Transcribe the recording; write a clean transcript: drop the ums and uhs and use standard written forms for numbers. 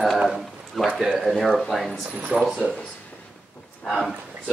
like an aeroplane's control surface. So